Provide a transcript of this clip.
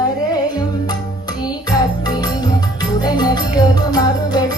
വരയും ഈ കത്തിന് ഉടനടിയൊരു മറുപടി.